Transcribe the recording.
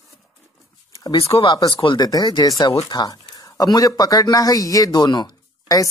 अब इसको वापस खोल देते हैं जैसा वो था। अब मुझे पकड़ना है ये दोनों।